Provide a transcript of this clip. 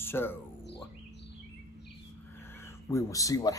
So we will see what